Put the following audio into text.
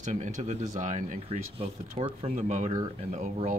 Into the design increased both the torque from the motor and the overall